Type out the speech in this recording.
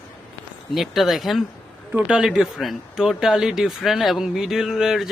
নেকটা দেখেন, totally different, totally different. এবং মিডিলের যে